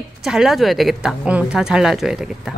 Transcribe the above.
잘라줘야 되겠다. 다 잘라줘야 되겠다.